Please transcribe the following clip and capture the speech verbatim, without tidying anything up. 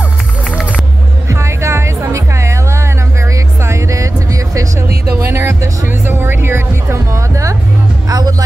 Hi guys, I'm Micaela and I'm very excited to be officially the winner of the Shoes Award here at Mito Moda. I would like